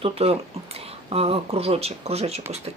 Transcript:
Тут кружочок ось такий.